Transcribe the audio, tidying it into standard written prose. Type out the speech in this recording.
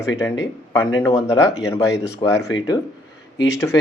Feet అండి. 1285 square feet. East.